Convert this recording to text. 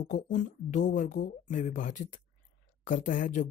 को उन दो वर्गों में विभाजित करता है जो।